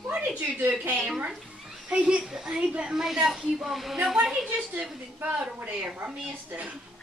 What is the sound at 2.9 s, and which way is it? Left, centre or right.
Speech, centre.